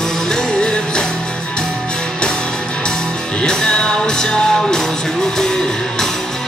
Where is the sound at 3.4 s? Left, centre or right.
Centre.